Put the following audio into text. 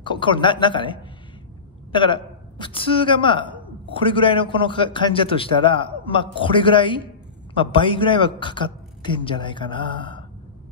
この中ね。だから、普通がまあ、これぐらいのこの感じだとしたら、まあ、これぐらい、まあ、倍ぐらいはかかってんじゃないかな。